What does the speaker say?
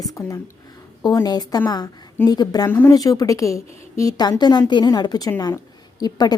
చేసుకుందాం. ఓ నేస్తమా, నీకు బ్రహ్మమును చూపుడికే ఈ తంతునంతేను నడుపుచున్నాను. ఇప్పటి.